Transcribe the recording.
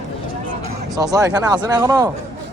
চাচা এখানে আছেন এখনো?